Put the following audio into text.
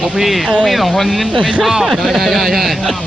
พวกพี่สองคนนี่ไม่ชอบ ใช่ใช่ใช่ใช่